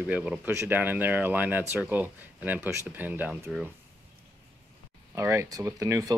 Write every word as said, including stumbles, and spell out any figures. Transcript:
You'll be able to push it down in there, align that circle, and then push the pin down through. All right, so with the new filter